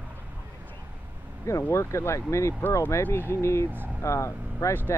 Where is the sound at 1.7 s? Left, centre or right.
Left.